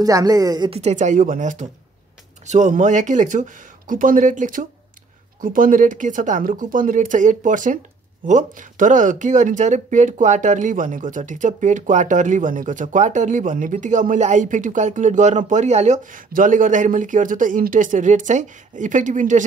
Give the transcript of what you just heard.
चाहिँ हामीले यति चाहिँ चाहियो भने जस्तो। सो म यहाँ के लेख्छु, कुपन रेट लेख्छु। कुपन रेट के छ त हाम्रो? कुपन रेट छ 8% हो, तर के गरिन्छ अरे, पेड क्वार्टरली भनेको छ, ठिक छ, पेड क्वार्टरली भनेको छ। क्वार्टरली भन्ने बित्तिकै अब मैले I effective calculate गर्न परिहाल्यो, जसले गर्दाखेरि मैले के गर्छु त, इन्ट्रेस्ट रेट चाहिँ इफेक्टिभ इन्ट्रेस्ट।